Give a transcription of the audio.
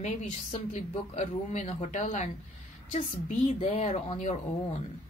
Maybe simply book a room in a hotel and just be there on your own.